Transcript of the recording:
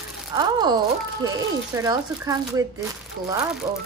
Oh, okay. So it also comes with this glove over